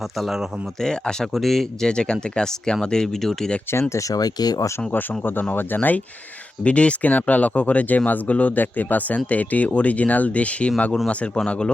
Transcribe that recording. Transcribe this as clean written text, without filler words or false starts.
তাআলার রহমতে। আশা করি যে যেখান থেকে আজকে আমাদের এই ভিডিওটি দেখছেন তো সবাইকে অসংখ্য অসংখ্য ধন্যবাদ জানাই। ভিডিও স্ক্রিনে আপনারা লক্ষ্য করে যে মাছগুলো দেখতে পাচ্ছেন তো এটি অরিজিনাল দেশি মাগুর মাছের পোনাগুলো।